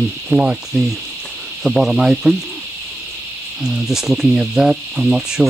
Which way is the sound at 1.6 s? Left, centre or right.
Centre.